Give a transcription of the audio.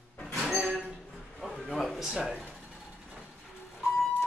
And oh, we go out this side.